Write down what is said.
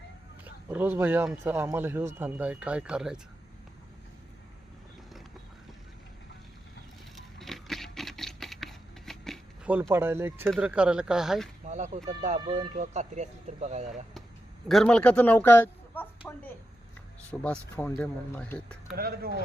रोज भैया आमचा आम्हाला ह्योच धंदा आहे, काय करायचं? फुल पडायला एक छिद्र करायला काय आहे? मला कोणता दाबण किंवा कात्री असली तर बघा जरा. घरमालकाचं नाव काय? सुभाष फोंडे म्हणून आहेत.